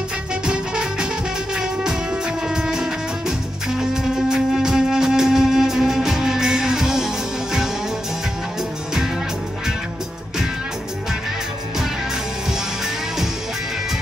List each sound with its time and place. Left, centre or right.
0.5 s music: centre